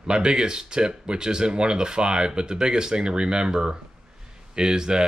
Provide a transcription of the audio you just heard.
My biggest tip, which isn't one of the five, but the biggest thing to remember is that